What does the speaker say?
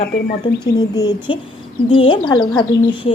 কাপের মতন চিনি দিয়েছি। দিয়ে ভালোভাবে মিশিয়ে।